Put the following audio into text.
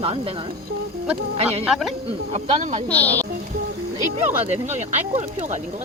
나는데 나는? 아니. 아, 그래? 응, 없다는 맛이 나. 이 퓨어가 내 생각엔 알코올 퓨어가 아닌 것 같아.